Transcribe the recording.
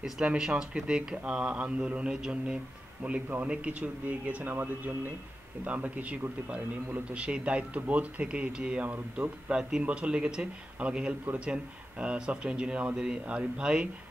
ইসলামী সাংস্কৃতিক আন্দোলনের জন্যে মল্লিক ভাই অনেক কিছু দিয়ে গিয়েছেন আমাদের জন্যে, কিন্তু আমরা কিছুই করতে পারিনি। মূলত সেই দায়িত্ববোধ থেকে এটি আমার উদ্যোগ। প্রায় 3 বছর লেগেছে। আমাকে হেল্প করেছেন সফটওয়্যার ইঞ্জিনিয়ার আমাদের আরিফ ভাই।